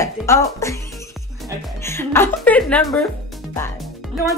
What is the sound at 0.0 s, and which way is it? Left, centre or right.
Music, centre.